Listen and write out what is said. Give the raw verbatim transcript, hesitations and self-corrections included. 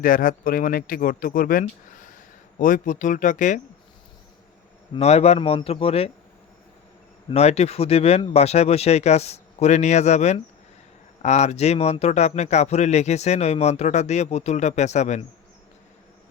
দেড় হাত পরিমাণ একটি গর্ত করবেন। ওই পুতুলটাকে নয়বার মন্ত্র পড়ে নয়টি ফু দিবেন। বাসায় বসে এই কাজ করে নিয়ে যাবেন। আর যেই মন্ত্রটা আপনি কাপড়ে লিখেছেন ওই মন্ত্রটা দিয়ে পুতুলটা পেঁচাবেন।